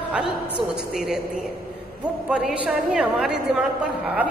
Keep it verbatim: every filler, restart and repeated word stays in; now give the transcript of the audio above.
हल सोचते रहते हैं। वो परेशानी हमारे दिमाग पर हावी।